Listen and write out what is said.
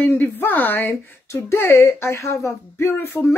Divine. Today I have a beautiful